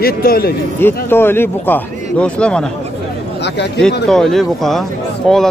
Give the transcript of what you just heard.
7 oylik. 7 oylik buqa. Do'stlar, mana. 7 oylik buqa. Holat.